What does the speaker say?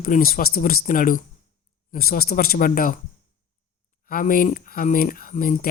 నిన్ను స్వస్థపరుస్తున్నాడు. నువ్వు స్వస్థపరచబడ్డావు. Amen, amen, amen.